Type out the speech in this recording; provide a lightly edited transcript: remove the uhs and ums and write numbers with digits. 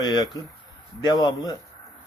Aya yakın devamlı.